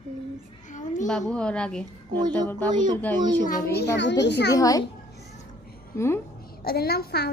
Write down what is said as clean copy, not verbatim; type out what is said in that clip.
বাবু হওয়ার আগে, নয়তো আবার বাবুদের গায়ে মিশে যাবে। এই বাবুদের যদি হয়। ওদের নাম।